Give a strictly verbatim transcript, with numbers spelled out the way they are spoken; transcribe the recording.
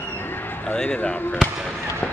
Oh, they did that on purpose.